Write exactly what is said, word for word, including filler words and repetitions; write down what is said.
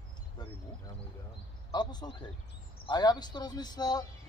Berimu. Já mu ji dám. Ale poslouchej. A já bych si to rozmyslel.